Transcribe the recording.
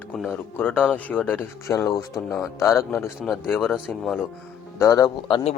పెట్టుకున్నారు. కొరటాల శివ డైరెక్షన్లో వస్తున్న తారక్ నటిస్తున్న దేవర సినిమాలో దాదాపు అన్ని.